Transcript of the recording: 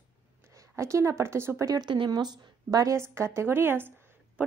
Aquí en la parte superior tenemos varias categorías. Por